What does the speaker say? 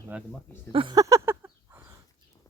Verdim bak istedim.